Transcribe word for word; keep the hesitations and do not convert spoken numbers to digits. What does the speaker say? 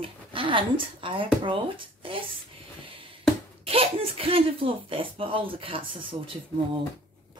And I brought this. Kittens kind of love this, but older cats are sort of more